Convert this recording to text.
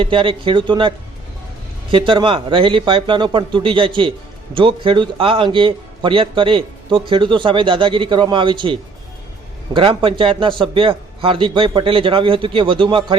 ત્યારે ખેડૂતોના ખેતરમાં રહેલી પાઇપલાઇનો પણ તૂટી જાય છે. જો ખેડૂત આ અંગે ફરિયાદ કરે તો ખેડૂતો સામે દાદાગીરી કરવામાં આવે છે. ગ્રામ પંચાયતના સભ્ય હાર્દિકભાઈ પટેલે જણાવ્યું હતું કે વધુમાં.